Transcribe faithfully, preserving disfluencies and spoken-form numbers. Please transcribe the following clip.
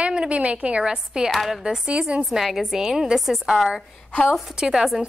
I'm going to be making a recipe out of the Seasons magazine. This is our Health two thousand.